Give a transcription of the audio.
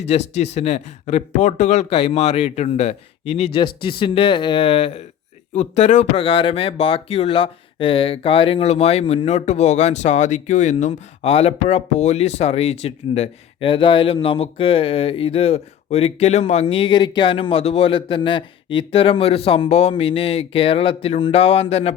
ജസ്റ്റിസിന് റിപ്പോർട്ടുകൾ കൈമാറിയിട്ടുണ്ട്. ഇനി ജസ്റ്റിസിന്റെ ഉത്തരവ് പ്രകാരമേ ബാക്കിയുള്ള കാര്യങ്ങളുമായി മുന്നോട്ട് പോകാൻ സാധിക്കൂ എന്നും ആലപ്പുഴ പോലീസ് അറിയിച്ചിട്ടുണ്ട്. ഏതായാലും നമുക്ക് ഇത് ഒരിക്കലും അംഗീകരിക്കാനും അതുപോലെ തന്നെ ഇത്തരം ഒരു സംഭവം ഇനി കേരളത്തിലുണ്ടാവാൻ തന്നെ.